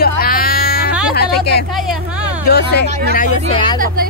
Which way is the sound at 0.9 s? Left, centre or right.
Centre.